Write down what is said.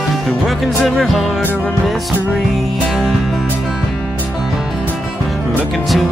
The workings of her heart are a mystery. Look into